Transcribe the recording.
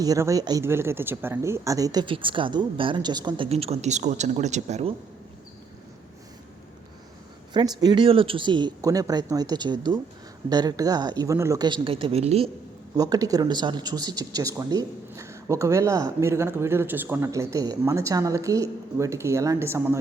25,000కి అయితే చెప్పారండి. అదైతే ఫిక్స్ కాదు, బేరం చేసుకొని తగ్గించుకొని తీసుకోవచ్చని కూడా చెప్పారు. ఫ్రెండ్స్, వీడియోలో చూసి కొనే ప్రయత్నం అయితే చేయొద్దు. డైరెక్ట్గా ఇవన్నీ లొకేషన్కి అయితే వెళ్ళి ఒకటికి రెండు సార్లు చూసి చెక్ చేసుకోండి. ఒకవేళ మీరు కనుక వీడియోలో చూసుకున్నట్లయితే మన ఛానల్కి వీటికి ఎలాంటి సంబంధం.